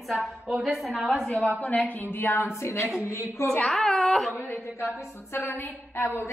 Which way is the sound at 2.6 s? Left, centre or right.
Left.